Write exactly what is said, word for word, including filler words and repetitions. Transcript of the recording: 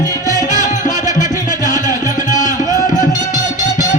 चैन, माझं कठीण झालं जगणं.